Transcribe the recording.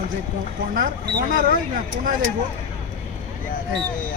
যে corner corner হয় না কোনা যাইব।